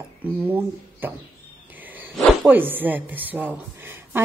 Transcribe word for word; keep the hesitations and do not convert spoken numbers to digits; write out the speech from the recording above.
Um montão. Pois é, pessoal.